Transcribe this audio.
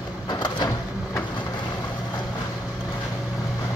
(no speech)